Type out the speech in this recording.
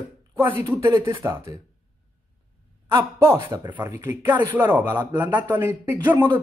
Quasi tutte le testate. Apposta per farvi cliccare sulla roba, l'hanno data nel peggior modo.